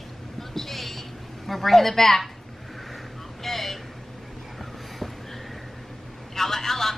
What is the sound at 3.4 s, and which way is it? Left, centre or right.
Vehicle, centre.